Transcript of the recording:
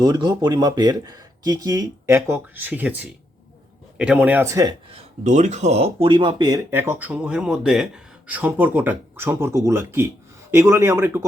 দৈর্ঘ্য পরিমাপের কি কি একক শিখেছি, এটা মনে আছে? দৈর্ঘ্য পরিমাপের একক সমূহের মধ্যে সম্পর্কগুলো কি, এগুলো নিয়ে আমরা একটু।